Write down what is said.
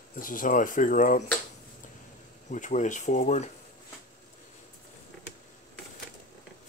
This is how I figure out which way is forward.